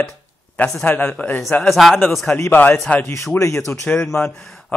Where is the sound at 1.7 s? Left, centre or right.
Centre.